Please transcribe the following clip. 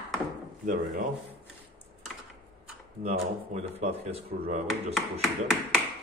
There we go. Now with a flathead screwdriver, just push it up.